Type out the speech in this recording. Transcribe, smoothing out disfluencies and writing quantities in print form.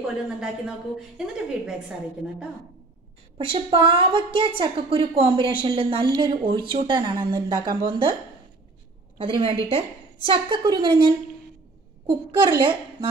പോലെ ഒന്ന് ഉണ്ടാക്കി നോക്കൂ, എന്നിട്ട് ഫീഡ്ബാക്ക്സ് അറിയിക്കണം കേട്ടോ. പക്ഷെ പാവയ്ക്ക ചക്കക്കുരു കോമ്പിനേഷനിൽ നല്ലൊരു ഒഴിച്ചൂട്ടാനാണ് അന്ന് ഉണ്ടാക്കാൻ പോകുന്നത്. അതിന് വേണ്ടിയിട്ട് ചക്കക്കുരു ഇങ്ങനെ ഞാൻ കുക്കറിൽ.